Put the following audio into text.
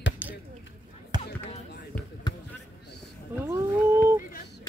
Ooh.